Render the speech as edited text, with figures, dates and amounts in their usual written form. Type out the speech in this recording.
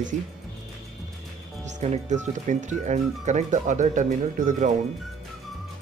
Just connect this to the pin 3 and connect the other terminal to the ground.